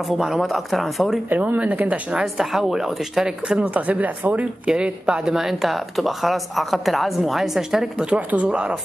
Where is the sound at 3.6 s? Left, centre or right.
Right; by 8.1 s centre.